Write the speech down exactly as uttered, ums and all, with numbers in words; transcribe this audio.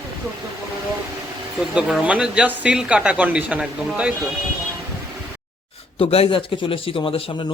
চোদ্দো পনেরো। চোদ্দো পনেরো, মানে জাস্ট সিল কাটা কন্ডিশন একদম, তাই তো? তো গাইজ, আজকে চলে এসেছি তোমাদের সামনে।